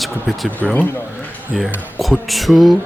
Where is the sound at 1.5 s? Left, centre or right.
Centre.